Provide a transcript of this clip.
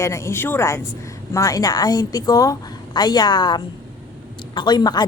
Ng insurance. Mga inaahente ko ay ako'y.